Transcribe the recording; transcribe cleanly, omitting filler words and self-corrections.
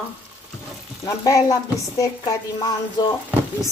Una bella bistecca di manzo.